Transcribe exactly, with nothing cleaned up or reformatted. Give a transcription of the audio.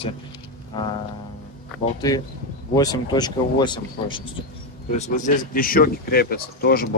Болты восемь точка восемь прочностью. То есть вот здесь, где щеки крепятся, тоже